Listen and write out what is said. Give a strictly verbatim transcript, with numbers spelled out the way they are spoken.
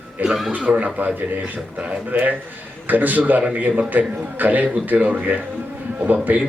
ಎಲ್ಲ ಮುಗಿಸ್ಕೊಳ್ಳೋಣಪ್ಪ ಜನೇಶ್ ಅಂತ. ಅಂದರೆ ಕನಸುಗಾರನಿಗೆ ಮತ್ತು ಕಲೆ ಗೊತ್ತಿರೋರಿಗೆ ಒಬ್ಬ ಪೇಂಟ್.